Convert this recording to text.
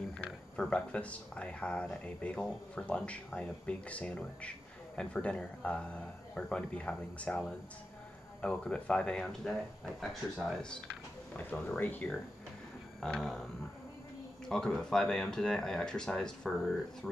Here. For breakfast, I had a bagel. For lunch, I had a big sandwich. And for dinner, we're going to be having salads. I woke up at 5 a.m. today. I exercised. My phone's right here. I woke up at 5 a.m. today. I exercised for 3